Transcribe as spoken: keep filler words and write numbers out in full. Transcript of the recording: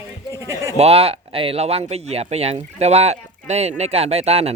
บ่ไอ้ระวังไปเหยียบไปหยัง แต่ว่าในในการใบต้านนั่น